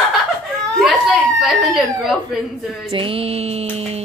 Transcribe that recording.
He has like 500 girlfriends already. Dang.